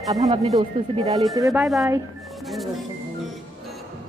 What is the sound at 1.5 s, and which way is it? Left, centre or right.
Speech, centre.